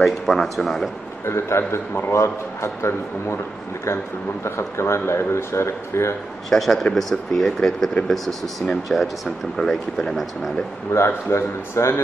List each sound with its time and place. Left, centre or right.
0.0 s speech: centre
1.2 s speech: left
4.5 s speech: left
6.5 s speech: centre
8.9 s speech: centre
11.1 s speech: left